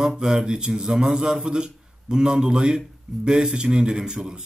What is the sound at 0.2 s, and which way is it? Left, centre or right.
A man's voice, centre.